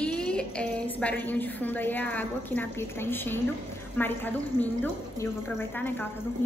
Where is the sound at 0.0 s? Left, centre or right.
Centre.